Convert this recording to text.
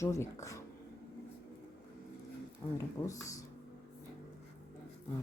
Жовік. Арбуз.